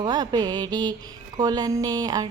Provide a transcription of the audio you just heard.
ಬೇಡಿ ಕೋಲನ್ನೇ.